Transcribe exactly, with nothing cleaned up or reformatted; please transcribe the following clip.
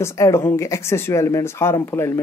Add होंगे, excessive elements, harmful elements.